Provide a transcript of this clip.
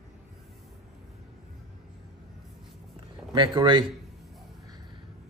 Mercury.